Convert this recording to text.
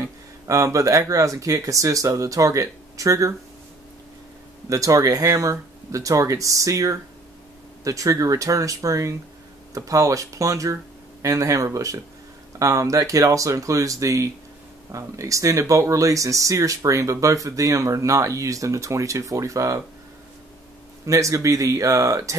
But the accurizing kit consists of the target trigger, the target hammer, the target sear, the trigger return spring, the polished plunger, and the hammer bushing. That kit also includes the extended bolt release and sear spring, but both of them are not used in the 2245. Next is going to be the